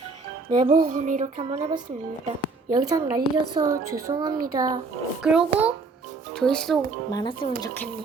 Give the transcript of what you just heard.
네, 뭐 오늘 이렇게 한번 해봤습니다. 영상 날려서 죄송합니다. 그리고 조회수 많았으면 좋겠네요.